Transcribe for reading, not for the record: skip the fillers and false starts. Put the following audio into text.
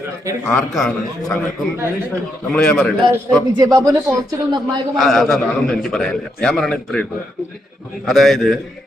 ആർക്കാണ് സംഘം? ഇപ്പം നമ്മൾ ഞാൻ പറയട്ടെ, വിജയബാബുവിന്റെ പോസ്റ്റുകൾ നിർണായകമായി. അതൊന്നും എനിക്ക് പറയാനില്ല. ഞാൻ പറയണത് ഇത്രയേ ഉള്ളൂ. അതായത്